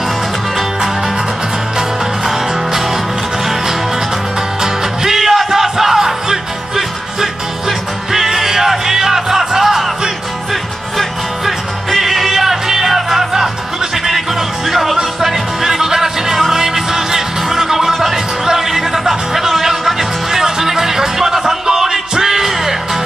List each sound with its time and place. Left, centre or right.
2.2 s music: centre
4.6 s music: centre
5.2 s battle cry: centre
5.5 s music: centre
8.1 s music: centre
10.5 s music: centre
14.7 s music: centre
20.2 s music: centre